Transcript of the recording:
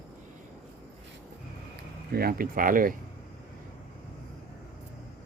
พยายามปิดฝาเลย